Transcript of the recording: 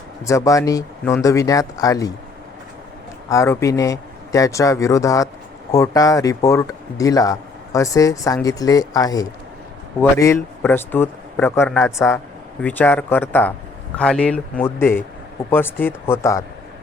जबानी नोंदविण्यात आली. आरोपीने त्याच्या विरोधात खोटा रिपोर्ट दिला असे सांगितले आहे. वरील प्रस्तुत प्रकरणाचा विचार करता खालील मुद्दे उपस्थित होतात.